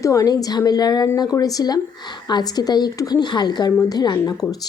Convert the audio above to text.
তো অনেক ঝামেলা রান্না করেছিলাম, আজকে তাই একটুখানি হালকার মধ্যে রান্না করছি।